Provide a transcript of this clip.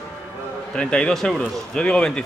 32 euros. Yo digo 25.